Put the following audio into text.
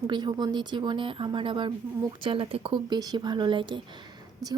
গৃহবন্দী জীবনে আমার আবার মুখ চালাতে খুব বেশি ভালো লাগে।